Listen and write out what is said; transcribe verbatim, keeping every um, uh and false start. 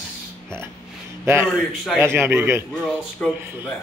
That, Very exciting. That's gonna be good. we're, We're all stoked for that.